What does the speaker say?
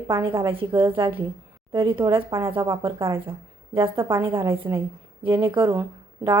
पाणी घालायची गरज लागली तरी थोड्याच पाण्याचा वापर करायचा, जास्त पाणी घालायचं नाही, जेणेकरून डाळ.